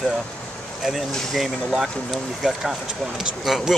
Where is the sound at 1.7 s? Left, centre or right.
Centre.